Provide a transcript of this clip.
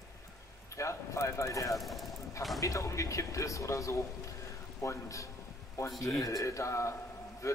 Ja, weil der Parameter umgekippt ist oder so. Und da wird